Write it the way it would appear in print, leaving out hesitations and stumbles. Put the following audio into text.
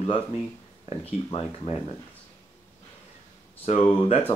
Love me and keep my commandments. So that's a